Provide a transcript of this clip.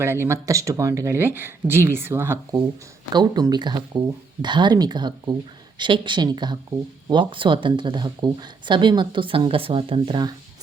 ಮತ್ತಷ್ಟು ಪಾಯಿಂಟ್ಗಳಿವೆ. ಜೀವಿಸುವ ಹಕ್ಕು, ಕೌಟುಂಬಿಕ ಹಕ್ಕು, ಧಾರ್ಮಿಕ ಹಕ್ಕು, ಶೈಕ್ಷಣಿಕ ಹಕ್ಕು, ವಾಕ್ ಸ್ವಾತಂತ್ರ್ಯದ ಹಕ್ಕು, ಸಭೆ ಮತ್ತು ಸಂಘ ಸ್ವಾತಂತ್ರ್ಯ.